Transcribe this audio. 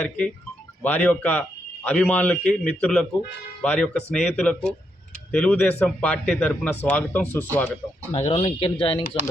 గారికి, వారి యొక్క అభిమానులకి, మిత్రులకు, వారి యొక్క స్నేహితులకు తెలుగుదేశం పార్టీ తరఫున స్వాగతం, సుస్వాగతం. నగరంలో ఇంకెన్ని జాయినింగ్స్?